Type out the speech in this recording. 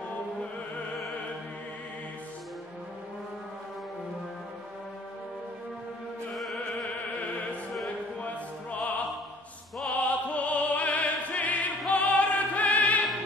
Pedis. Ne sequestra stato ens in parte.